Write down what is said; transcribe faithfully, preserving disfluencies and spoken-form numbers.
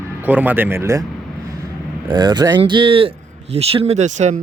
Koruma demirli. E, rengi yeşil mi desem?